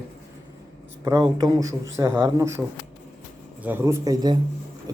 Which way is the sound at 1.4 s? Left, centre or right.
Centre.